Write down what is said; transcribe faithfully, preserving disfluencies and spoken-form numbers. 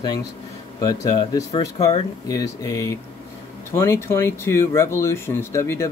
Things. But uh, this first card is a twenty twenty-two Revolutions W W.